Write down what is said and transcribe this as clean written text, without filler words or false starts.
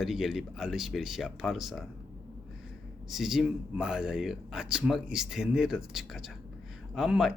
Gelip alışveriş yaparsa sizin mağazayı açmak isteyenler de çıkacak. Ama.